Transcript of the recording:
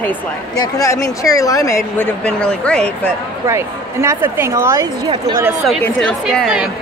Tastes like. Yeah, because cherry limeade would have been really great, but... Right. And that's the thing. A lot of these you have to let it soak into the skin.